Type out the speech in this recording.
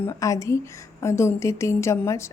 आधी 2 ते 3 चम्मच.